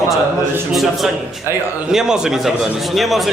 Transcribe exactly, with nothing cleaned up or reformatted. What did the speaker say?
Możesz mu zabronić. Ej, ale Nie może mi zabronić, nie może.